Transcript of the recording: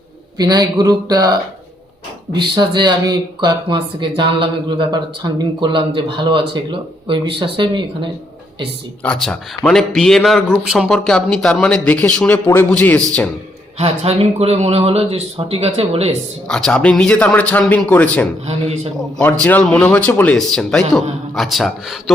পিনাই গ্রুপটা বিশ্বাস যে আমি কয়েক মাস থেকে জানলাম, এগুলো ব্যাপার ছানবিন করলাম যে ভালো আছে এগুলো, ওই বিশ্বাসে আমি এখানে এসেছি। আচ্ছা, মানে পিএনআর গ্রুপ সম্পর্কে আপনি তার মানে দেখে শুনে পড়ে বুঝে এসছেন? হ্যাঁ, ছানবিন করে মনে হলো যে সঠিক আছে বলে এসেছি। আচ্ছা, আপনি নিজে তার মানে ছানবিন করেছেন? হ্যাঁ, নিজে ছানবিন। অরিজিনাল মনে হয়েছে বলে এসছেন, তাই তো? হ্যাঁ। আচ্ছা, তো।